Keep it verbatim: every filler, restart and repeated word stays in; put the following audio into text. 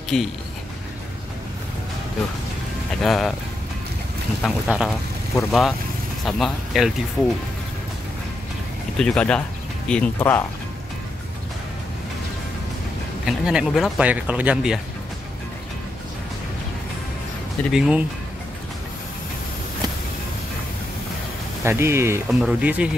Ki. Tuh, ada Bintang Utara Purba sama El Divo. Itu juga ada Intra. Enaknya naik mobil apa ya kalau ke Jambi ya? Jadi bingung. Tadi Om Rudi sih.